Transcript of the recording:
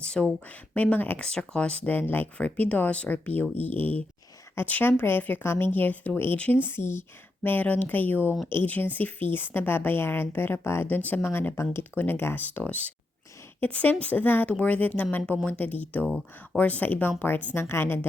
So, may mga extra cost din like for PDOS or POEA. At syempre, if you're coming here through agency, meron kayong agency fees na babayaran pero pa dun sa mga nabanggit ko na gastos. It seems that worth it naman pumunta dito or sa ibang parts ng Canada.